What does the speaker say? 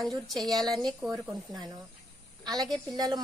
మంజూరు చేయాలని కోరుకుంటున్నాను. అలాగే పిల్లలు.